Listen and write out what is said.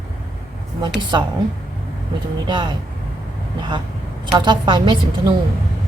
วันที่2ดูตรงนี้ได้ นะคะ ชาวธาตุไฟเมษสิงห์ธนู